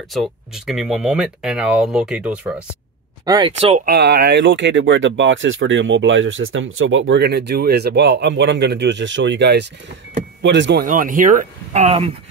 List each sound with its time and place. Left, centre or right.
0.1 s speech: centre
3.3 s speech: centre
3.8 s speech: right